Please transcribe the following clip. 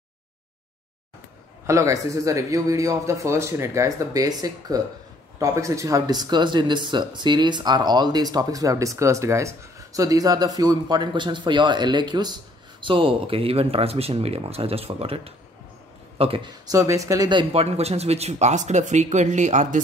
Hello guys, this is a review video of the first unit, guys. The basic topics which we have discussed in this series are all these topics we have discussed, guys. So these are the few important questions for your LAQs. So okay, even transmission medium also, I just forgot it. Okay, so basically the important questions which asked frequently are this.